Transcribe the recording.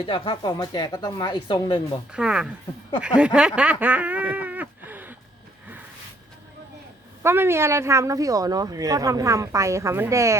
จะเอาข้าวกล่องมาแจกก็ต้องมาอีกทรงหนึ่งบ่ ค่ะ ก็ไม่มีอะไรทำนะพี่โอเนาะ ไม่มีอะไร ก็ทำ ทำไปค่ะ มันแด